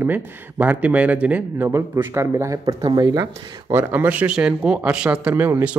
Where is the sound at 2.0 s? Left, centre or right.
Right.